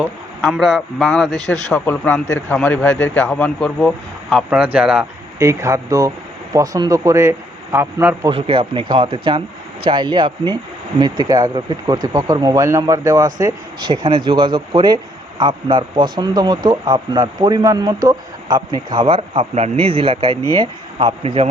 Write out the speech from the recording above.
আমরা বাংলাদেশের সকল প্রান্তের খামারি ভাইদেরকে আহ্বান করব, আপনারা যারা এই খাদ্য পছন্দ করে আপনার পশুকে আপনি খাওয়াতে চান, চাইলে আপনি মৃত্তিকা অ্যাগ্রোফিড কর্তৃপক্ষের মোবাইল নাম্বার দেওয়া আছে, সেখানে যোগাযোগ করে আপনার পছন্দ মতো, আপনার পরিমাণ মতো আপনি খাবার আপনার নিজ এলাকায় নিয়ে আপনি যেমন।